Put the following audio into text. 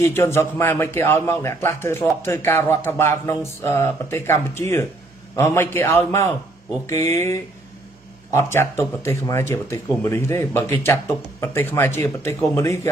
ជនស្រុកខ្មែរមិនគេឲ្យមកអ្នកខ្លះធ្វើធ្លាប់ធ្វើការរដ្ឋបាលក្នុងប្រទេសកម្ពុជាមិនគេឲ្យមកព្រោះគេអត់ចាត់ទុកប្រទេសខ្មែរជាប្រទេសកុម្មុយនីសទេបើគេចាត់ទុកប្រទេសខ្មែរជាប្រទេសកុម្មុយនីសគេ។